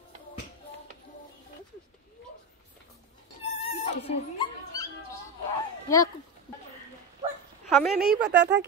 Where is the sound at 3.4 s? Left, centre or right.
Centre.